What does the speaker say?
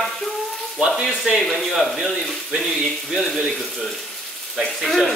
What do you say when you eat really really good food? Like 6 years.